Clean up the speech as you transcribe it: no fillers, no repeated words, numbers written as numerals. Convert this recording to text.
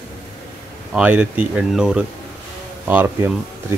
1800 RPM 3.